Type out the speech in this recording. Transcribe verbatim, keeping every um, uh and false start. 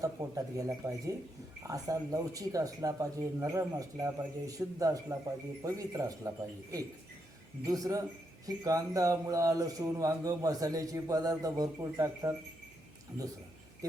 पोटात गेला पाहिजे, असा लवचिक असला पाहिजे, नरम असला पाहिजे, शुद्ध असला पाहिजे, पवित्र असला पाहिजे. एक दुसरं, ही कांदा, मुळा, लसूण, वांग, मसाल्याचे पदार्थ भरपूर टाकतात. दुसरं ते.